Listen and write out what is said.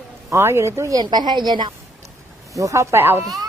อ๋อ อยู่ในตู้เย็นไปให้ยายนาหนูเข้าไปเอา